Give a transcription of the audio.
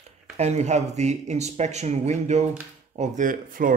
And we have the inspection window of the floor.